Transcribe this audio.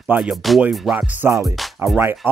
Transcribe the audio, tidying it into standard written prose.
by your boy Rock Solid. I write